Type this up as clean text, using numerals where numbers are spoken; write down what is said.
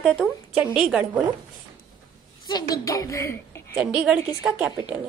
तुम चंडीगढ़ बोलो। चंडीगढ़ किसका कैपिटल है?